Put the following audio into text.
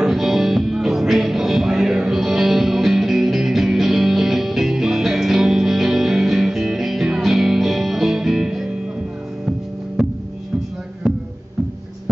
A ring of fire.